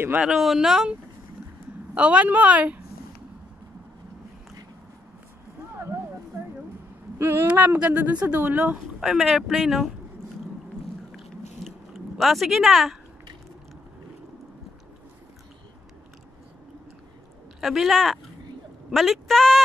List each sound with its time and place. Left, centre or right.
0.3 s speech: centre
2.0 s speech: right
5.8 s a sound: right
7.2 s speech: right
7.4 s speech: right
9.0 s speech: centre
11.6 s a sound: centre
17.6 s a woman's voice: centre